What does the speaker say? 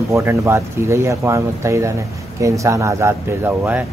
Important बात की गई है अक़वाम मुत्तहिदा ने कि इंसान आज़ाद पैदा हुआ है।